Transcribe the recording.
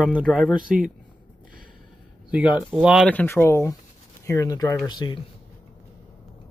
From the driver's seat. So you got a lot of control here in the driver's seat.